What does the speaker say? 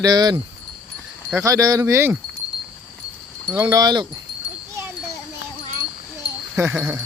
เดิน ค่อยๆเดินพิง ลงดอยลูก เมื่อกี้เดินเร็วไหมเลย